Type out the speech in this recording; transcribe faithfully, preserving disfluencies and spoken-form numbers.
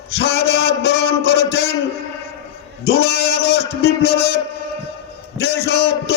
শাহাদাত বরণ করেছেন, July August বিপ্লবের যেসব।